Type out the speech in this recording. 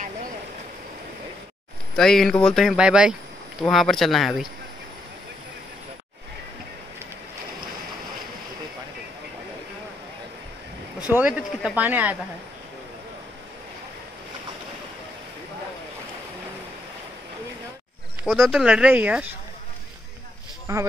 तो अभी इनको बोलते हैं बाय बाय, तो वहाँ पर चलना है अभी। सो गए तो कितना पानी आया था। वो तो लड़ रहे हैं यार वहाँ पर।